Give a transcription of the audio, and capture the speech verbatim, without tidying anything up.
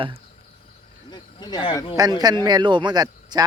ที่แรก คันคันแม่ลูกมันก็